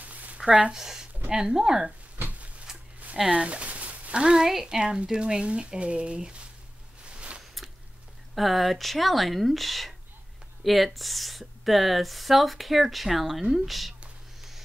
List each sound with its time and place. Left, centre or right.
0.0 s a sound: right
0.4 s speech: right
0.7 s speech: centre
3.2 s speech: right
7.2 s biting: right
8.4 s speech: centre